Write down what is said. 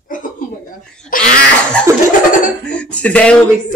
Oh my god. Today we'll be.